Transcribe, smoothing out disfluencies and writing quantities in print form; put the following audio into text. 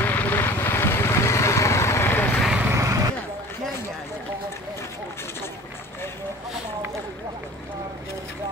Ja.